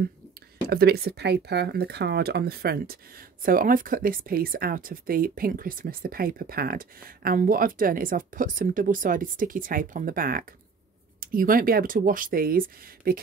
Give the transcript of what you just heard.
Of the bits of paper and the card on the front. So I've cut this piece out of the Pink Christmas, the paper pad, and what I've done is I've put some double-sided sticky tape on the back. You won't be able to wash these because